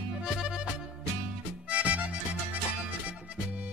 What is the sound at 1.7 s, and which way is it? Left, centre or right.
Music, right.